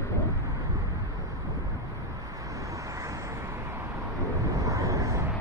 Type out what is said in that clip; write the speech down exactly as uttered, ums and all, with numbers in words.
(no speech)